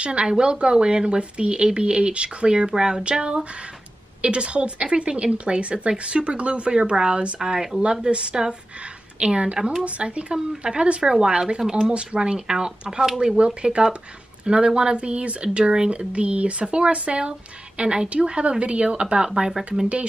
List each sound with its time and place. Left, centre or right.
0.0 s speech: right
16.1 s speech: right
18.1 s speech: right
19.5 s speech: centre